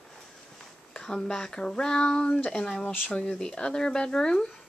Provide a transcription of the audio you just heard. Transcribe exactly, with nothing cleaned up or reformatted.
Come back around and I will show you the other bedroom.